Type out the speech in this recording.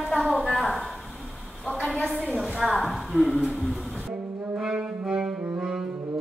った方が分かりやすいのか。うんうんうん。